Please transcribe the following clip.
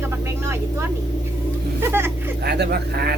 กับบักแดงน้อยอยู่ตัวนี้ ขายแต่ผักขา